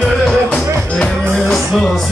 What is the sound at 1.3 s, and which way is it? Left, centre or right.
Music, centre.